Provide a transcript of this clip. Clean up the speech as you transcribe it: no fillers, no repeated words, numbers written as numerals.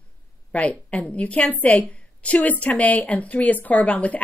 Right? And you can't say 2 is Tamei and 3 is Korban.